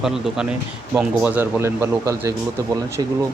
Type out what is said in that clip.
দোকানে বঙ্গবাজার বলেন বা লোকাল যেগুলোতে বলেন সেগুলো।